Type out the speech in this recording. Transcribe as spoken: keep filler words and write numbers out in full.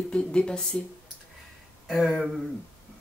dépassé? Euh,